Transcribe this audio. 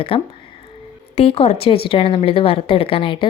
തീ കുറച്ച് വെച്ചിട്ട് വേണം നമ്മളിത് വറുത്തെടുക്കാനായിട്ട്.